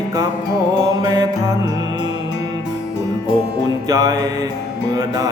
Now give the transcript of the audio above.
กับพ่อแม่ท่าน อุ่นอกอุ่นใจ เมื่อได้